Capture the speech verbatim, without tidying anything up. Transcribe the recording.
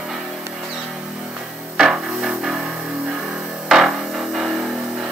(no speech)